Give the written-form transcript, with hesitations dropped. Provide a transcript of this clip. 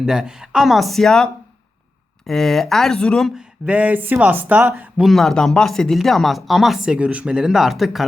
Amasya, Erzurum ve Sivas'ta bunlardan bahsedildi ama Amasya görüşmelerinde artık karar